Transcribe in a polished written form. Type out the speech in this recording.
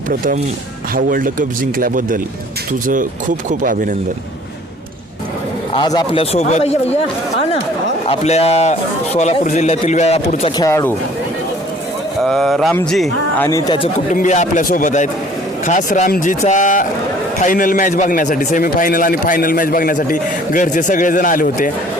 प्रथम हा world cup जिंकल्याबद्दल तुझं खूप खूप अभिनंदन. आज आपल्यासोबत आपल्या सोलापूर जिल्ह्यातील वेळापूरचा खेळाडू रामजी आणि त्याचे कुटुंबीय आपल्यासोबत आहेत. खास रामजीचा फायनल मॅच बघण्यासाठी, सेमीफायनल आणि फायनल मॅच बघण्यासाठी घरचे सगळेजण आले होते.